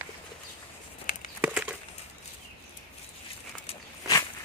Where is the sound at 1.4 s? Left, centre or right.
Centre.